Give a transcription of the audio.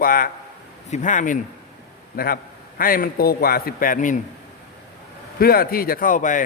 กว่า 15 มิล นะครับ ให้มันโตกว่า 18 มิล เพื่อที่จะเข้าไป